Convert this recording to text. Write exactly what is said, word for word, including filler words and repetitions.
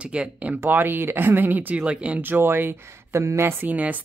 To get embodied and they need to like enjoy the messiness.